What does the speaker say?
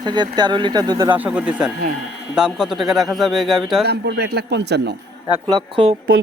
থেকে 13 লিটার দুধের আশা করতেছেন। হ্যাঁ। দাম কত টাকা রাখা যাবে এই গাভিটার? দাম পড়বে 1,55,000। 1 লক্ষ।